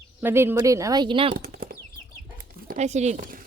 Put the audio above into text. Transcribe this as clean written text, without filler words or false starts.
มาดินบ่ดินเอาไว้กินน้ำ ให้ชิดิน